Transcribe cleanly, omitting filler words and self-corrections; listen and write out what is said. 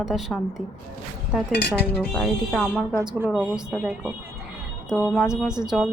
শান্তি, তাতে যাই হোক। আর এদিকে আমার গাছগুলোর অবস্থা দেখো, তো মাঝে মাঝে জল।